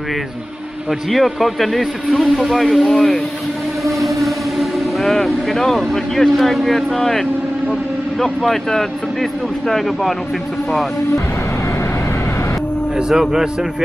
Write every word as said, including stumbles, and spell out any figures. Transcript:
Gewesen. Und hier kommt der nächste Zug vorbeigerollt. Äh, genau, und hier steigen wir jetzt ein, um noch weiter zum nächsten Umsteigebahnhof hinzufahren. So, gleich sind wir.